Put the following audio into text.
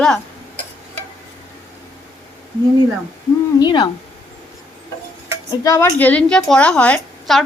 নিয়ে নিলাম। নিয়ে নাও। এটা আবার যেদিনকে করা হয় তার।